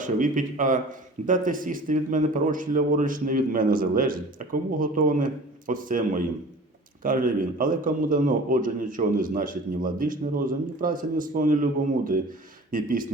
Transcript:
Випіть, а дати сісти від мене праворуч чи ліворуч не від мене залежить, а кому готоване Отцем моїм. Каже він, але кому дано, отже, нічого не значить ні владичний розум, ні праця, ні слово, ні любомудрі, ні пісні.